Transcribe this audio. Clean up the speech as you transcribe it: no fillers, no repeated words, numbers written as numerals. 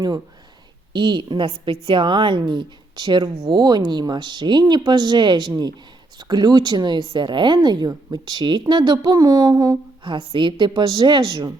І на спеціальній червоній машині пожежній з включеною сиреною мчить на допомогу гасити пожежу.